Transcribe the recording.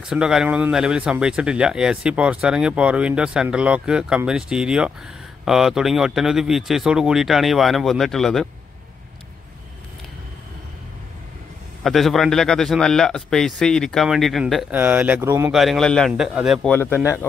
ആക്സിഡന്റോ കാര്യങ്ങളൊന്നും നിലവിൽ സംഭവിച്ചിട്ടില്ല. AC, power steering, power window, central lock, company stereo തുടങ്ങി ഒട്ടനവധി ഫീച്ചേഴ്സോട് കൂടിയിട്ടാണ് ഈ വാഹനം വന്നിട്ടുള്ളത്. അത്യാവശ്യം ഫ്രണ്ടിലൊക്കെ അത്യാവശ്യം നല്ല സ്പേസ് ഇരിക്കാൻ വേണ്ടിയിട്ടുണ്ട്. ലെഗ് റൂമും കാര്യങ്ങളെല്ലാം ഉണ്ട്. അതേപോലെ തന്നെ.